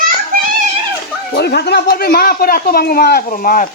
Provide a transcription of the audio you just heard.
পরি ফাতেমা পড়বি মা পরে এত ভাঙবো মা পড়ো মা।